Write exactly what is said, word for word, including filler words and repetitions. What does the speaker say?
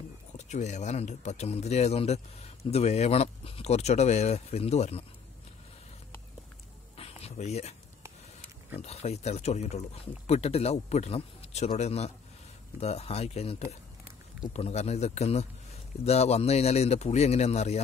കുറച്ച് വേവാനുണ്ട്. പച്ചമുന്തിരി ആയതുകൊണ്ട് ഇത് വേവണം, കുറച്ചുകൂടെ വേ വെന്ത് വരണം. പയ്യെ പയ്യെ തിളച്ച് തുടങ്ങിയിട്ടുള്ളൂ. ഉപ്പിട്ടിട്ടില്ല, ഉപ്പിടണം. ഇച്ചിരൂടെ ഒന്ന് ഇതാ ആയി കഴിഞ്ഞിട്ട് ഉപ്പിടണം. കാരണം ഇതൊക്കെ ഒന്ന് ഇതാ വന്നു കഴിഞ്ഞാൽ ഇതിന്റെ പുളി എങ്ങനെയാണെന്ന് അറിയാം.